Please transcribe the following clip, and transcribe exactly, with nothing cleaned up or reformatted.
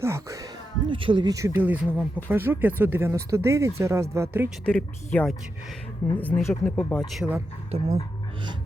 Так, ну, чоловічу білизну вам покажу. п'ятсот дев'яносто дев'ять за раз, два, три, чотири, п'ять. Знижок не побачила, тому.